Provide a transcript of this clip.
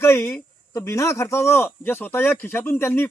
काही तर बिना खर्चाचं जे स्वतःच्या खिशातून त्यांनी.